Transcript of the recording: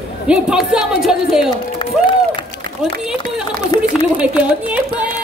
예, 박수 한번 쳐주세요. 후! 언니 예뻐요 한번 소리 지르고 갈게요. 언니 예뻐요.